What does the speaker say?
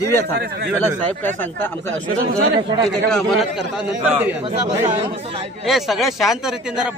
दिव्या थांब. मला साहेब काय सांगता, आमका अश्युरन्स की ताका अमानत करता, नंतर दिव्या. हे सगळे शांत रीतीन जरा.